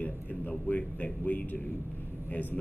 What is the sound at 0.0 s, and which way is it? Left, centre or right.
A man's voice, left.